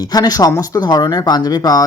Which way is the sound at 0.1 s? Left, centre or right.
Left.